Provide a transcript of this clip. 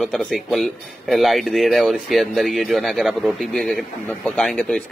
तरह से equal light दे रहा है। और इसके अंदर ये जो है ना, अगर आप रोटी भी पकाएंगे तो।